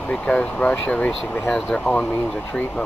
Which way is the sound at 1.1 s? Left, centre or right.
Centre.